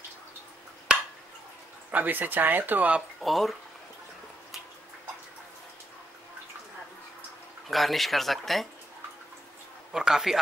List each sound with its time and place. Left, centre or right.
0.9 s a sound: centre
1.9 s speech: right
3.2 s speech: centre
7.6 s speech: centre
9.9 s a man's voice: centre